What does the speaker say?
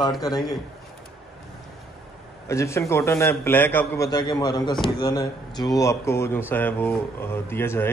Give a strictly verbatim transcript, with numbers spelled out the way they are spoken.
Start करेंगे। Egyptian cotton है, black आपको पता है कि मुहर्रम का सीज़न है, जो आपको जो सा है वो दिया जाए।